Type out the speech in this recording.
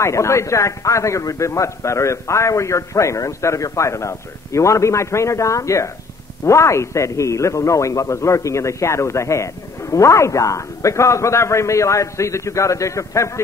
Well, say, Jack, I think it would be much better if I were your trainer instead of your fight announcer. You want to be my trainer, Don? Yes. Why, said he, little knowing what was lurking in the shadows ahead. Why, Don? Because with every meal I'd see that you got a dish of tempting